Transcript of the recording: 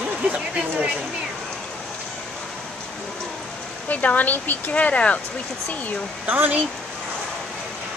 He's a big old thing. Hey, Donnie, peek your head out so we can see you. Donnie!